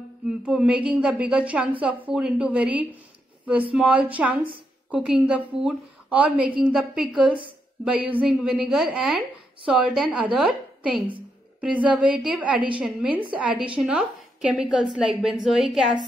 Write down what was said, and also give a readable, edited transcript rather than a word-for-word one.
Making the bigger chunks of food into very small chunks, cooking the food, or making the pickles by using vinegar and salt and other things. Preservative addition means addition of chemicals like benzoic acid.